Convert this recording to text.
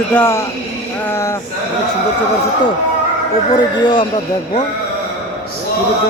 এটা অনেক সৌন্দর্য করছে, তো উপরে গিয়েও আমরা দেখবো। কীরকম।